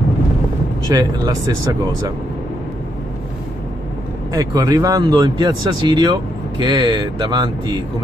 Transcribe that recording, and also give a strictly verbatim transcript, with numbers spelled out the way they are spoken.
C'è la stessa cosa. Ecco, arrivando in piazza Sirio, che è davanti, come